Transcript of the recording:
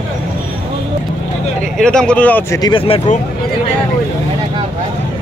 এটার দাম কত যাওয়া হচ্ছে টিভিএস মেট্রো?